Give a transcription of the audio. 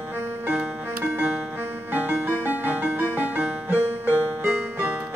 (no speech)